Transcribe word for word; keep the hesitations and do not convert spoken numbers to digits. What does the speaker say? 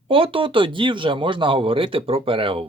Ото тоді вже можна говорити про переговори.